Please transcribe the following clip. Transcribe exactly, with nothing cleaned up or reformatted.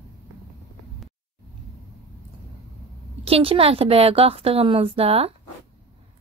İkinci mərtəbəyə qalxdığımızda.